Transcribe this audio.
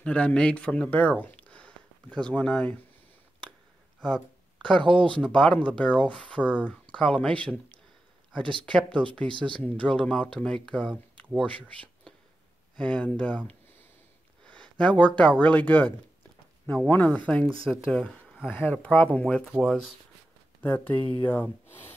That I made from the barrel, because when I cut holes in the bottom of the barrel for collimation, I just kept those pieces and drilled them out to make washers. And that worked out really good. Now, one of the things that I had a problem with was that the